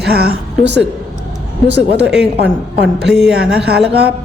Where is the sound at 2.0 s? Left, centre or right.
Centre.